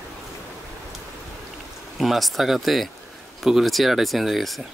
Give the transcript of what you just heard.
মাছ থাকাতে পুকুরের চেহারাটাই চেঞ্জ হয়ে গেছে।